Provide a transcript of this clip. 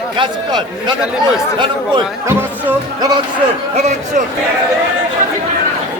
90 কয়, 90, 90, 500, 500, 500।